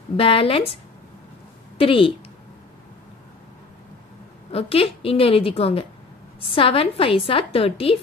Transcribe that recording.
Balance 3. Okay, இங்க எழுதிக்கோங்க. 7 5 are 35.